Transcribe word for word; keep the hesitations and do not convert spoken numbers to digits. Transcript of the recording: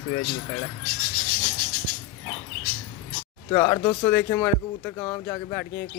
सूरज निकल रहा है। तो यार दोस्तों, देखें हमारे कबूतर कहाँ जाके बैठ गए हैं।